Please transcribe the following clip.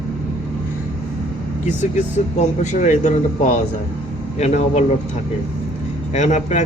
কিছু কিছু কম্প্রেসার এই ধরনের পাওয়া যায়, এখানে ওভারলোড থাকে। এখন আপনি।